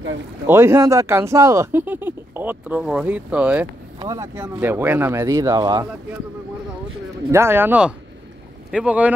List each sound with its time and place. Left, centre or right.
0.5 s speech: centre
7.2 s speech: centre